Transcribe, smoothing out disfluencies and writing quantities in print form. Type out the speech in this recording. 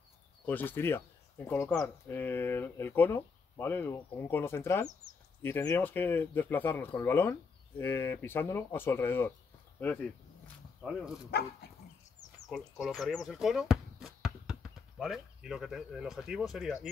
Consistiría en colocar el cono, ¿vale? Como un cono central, y tendríamos que desplazarnos con el balón pisándolo a su alrededor. Es decir, ¿vale? Nosotros colocaríamos el cono, ¿vale? Y el objetivo sería ir